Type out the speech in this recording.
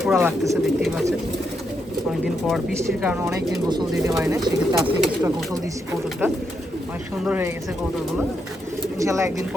পোড়া লাগতেছে, দেখতেই পাচ্ছেন। অনেকদিন পর বৃষ্টির কারণে অনেকদিন গোসল দিতে হয় না, সেক্ষেত্রে আজকে কিছুটা গোসল দিচ্ছি। কবুতরটা অনেক সুন্দর হয়ে গেছে কবুতরগুলো। ইনশাল্লাহ একদিন।